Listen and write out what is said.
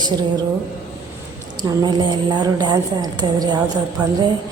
ಇವರು. ಆಮೇಲೆ ಎಲ್ಲರೂ ಡ್ಯಾನ್ಸ್ ಆಡ್ತಾಯಿದ್ರು. ಯಾವುದಪ್ಪ ಅಂದರೆ.